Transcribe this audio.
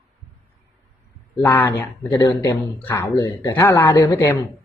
ลาเนี่ยมันจะเดินเต็มขาวเลย แต่ถ้าลาเดินไม่เต็ม